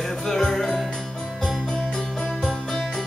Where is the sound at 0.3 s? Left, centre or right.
Centre.